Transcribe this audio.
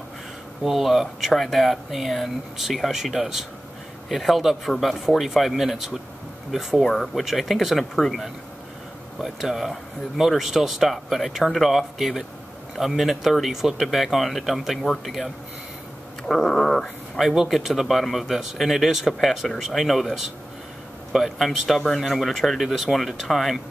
We'll try that and see how she does. It held up for about 45 minutes before, which I think is an improvement. But the motor still stopped, but I turned it off, gave it a minute 30, flipped it back on, and the dumb thing worked again. Urgh. I will get to the bottom of this, and it is capacitors, I know this. But I'm stubborn, and I'm going to try to do this one at a time.